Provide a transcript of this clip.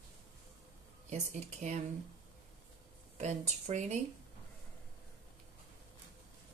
Yes, it can bend freely.